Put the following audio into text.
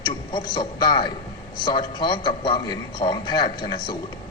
จุดพบศพได้สอดคล้องกับความเห็นของแพทย์ชันสูตร